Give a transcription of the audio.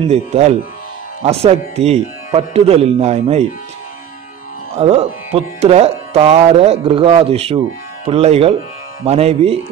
சிந்தித்தல், அசக்தி பற்றுதல் இல்லாமை, அது புத்திர தார கிருகாதிஷு பிள்ளைகள் மனைவி.